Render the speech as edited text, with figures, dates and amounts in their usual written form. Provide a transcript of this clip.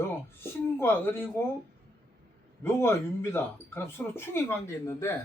신과 을이고 묘와 유입니다. 그럼 서로 충의 관계 있는데.